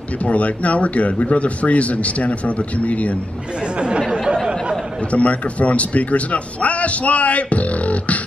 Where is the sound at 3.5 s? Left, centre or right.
Right.